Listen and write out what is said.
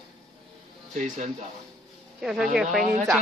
这一声早。教授姐回你早。